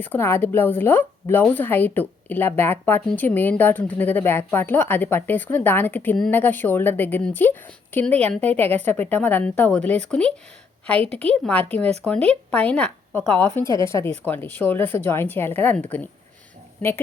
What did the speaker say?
తీసుకున్న ఆది బ్లౌజ్లో బ్లౌజ్ హైట్ ఇలా బ్యాక్ పార్ట్ నుంచి మెయిన్ డాట్ ఉంటుంది కదా బ్యాక్ పార్ట్లో, అది పట్టేసుకుని దానికి తిన్నగా షోల్డర్ దగ్గర నుంచి కింద ఎంత అయితే ఎగస్ట్రా పెట్టామో అదంతా వదిలేసుకుని హైట్కి మార్కింగ్ వేసుకోండి. పైన ఒక half inch extra తీసుకోండి, షోల్డర్స్ జాయిన్ చేయాలి కదా అందుకుని. నెక్.